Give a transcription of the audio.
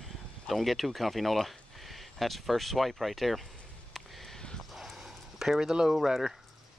Don't get too comfy, Nola. That's the first swipe right there. Perry the Lowrider.